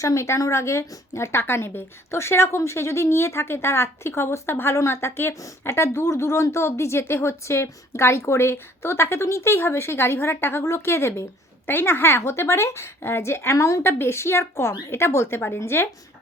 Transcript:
মেটানোর আগে টাকা নেবে। তো সেরকম সে যদি নিয়ে থাকে, তার আর্থিক অবস্থা ভালো না, তাকে একটা দূর দূরান্ত অবধি যেতে হচ্ছে গাড়ি করে, তো তাকে তো নিতেই হবে। সেই গাড়ি ভাড়ার টাকাগুলো কে দেবে, তাই না? হ্যাঁ, হতে পারে যে অ্যামাউন্টটা বেশি আর কম, এটা বলতে পারেন যে।